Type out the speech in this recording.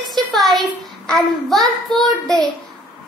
365 and 1 4 day.